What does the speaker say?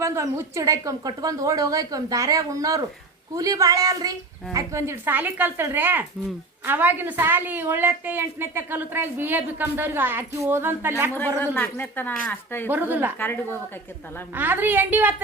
ಬಂದು ಒಮ್ಮೆ ಹುಚ್ಚಿಡಕ್ಕೆ, ಒಮ್ಮೆ ಕಟ್ಕೊಂಡು ಓಡಿ ಹೋಗಕ್ಕೆ, ಒಮ್ಮೆ ದಾರ್ಯಾಗ ಉಣ್ಣೋರು. ಕೂಲಿ ಬಾಳೆ ಅಲ್ರಿ. ಆಕಿ ಒಂದಿಟ್ಟು ಸಾಲಿ ಕಲ್ತಳ್ರಿ. ಅವಾಗಿನ ಸಾಲಿ ಏಳನೇತ್ತೆ ಎಂಟನೇತ್ತೆ ಕಲಿತ್ರ BA BComದವ್ರಿಗೆ ಆಕಿ ಓದಂತ ಲೆಕ್ಕ ಬರೋದಿಲ್ಲ. ನಾಲ್ಕನೇ ತನ ಅಷ್ಟ. ಬರುದಿಲ್ಲ. ಕರಡಿಗೆ ಹೋಗ್ಬೇಕಾಕಿತ್ತಲ್ಲ. ಆದ್ರೂ ಎಂಡಿ.